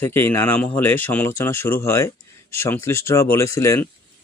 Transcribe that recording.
থেকেই নানা মহলে সমালোচনা শুরু হয়। সংশ্লিষ্টরা বলেছিলেন,